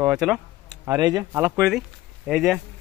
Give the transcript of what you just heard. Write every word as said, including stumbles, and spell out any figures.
তো চলো, আর এই যে আলাপ করে দিই, এই যে।